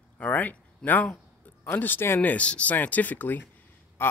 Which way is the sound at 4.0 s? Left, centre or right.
Left.